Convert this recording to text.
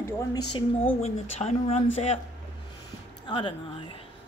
Do I miss him more when the toner runs out? I don't know.